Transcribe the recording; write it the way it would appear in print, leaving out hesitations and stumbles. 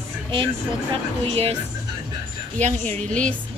And contract 2 years iyang i-release.